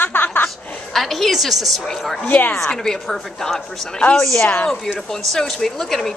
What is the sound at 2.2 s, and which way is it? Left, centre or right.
Speech, left.